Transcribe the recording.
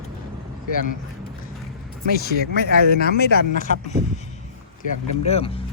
เครื่อง ไม่เขกไม่ไอน้ำไม่ดันนะครับ เครื่องเดิมๆ